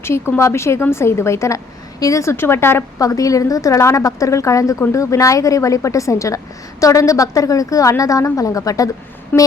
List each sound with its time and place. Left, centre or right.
0.0 s a woman's voice: left
2.3 s a woman's voice: left
3.0 s a woman's voice: left
9.3 s a sound: left